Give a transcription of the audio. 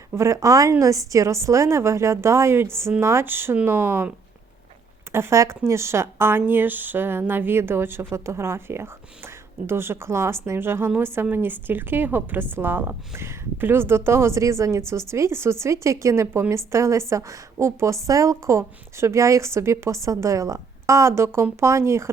В реальності рослини виглядають значно ефектніше, аніж на відео чи фотографіях. Дуже класний. Вже Гануся мені стільки його прислала. Плюс до того зрізані суцвіття, які не помістилися у посилку, щоб я їх собі посадила. А до компанії